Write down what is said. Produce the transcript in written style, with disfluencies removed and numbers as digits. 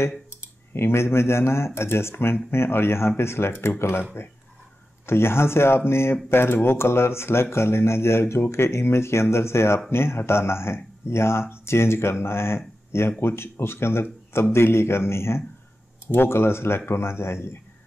Image में जाना है, एडजस्टमेंट में, और यहाँ पे सिलेक्टिव कलर पे। तो यहाँ से आपने पहले वो कलर सेलेक्ट कर लेना जो कि इमेज के अंदर से आपने हटाना है या चेंज करना है या कुछ उसके अंदर तब्दीली करनी है, वो कलर सेलेक्ट होना चाहिए।